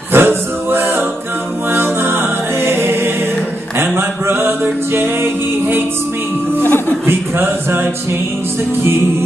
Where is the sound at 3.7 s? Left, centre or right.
Right.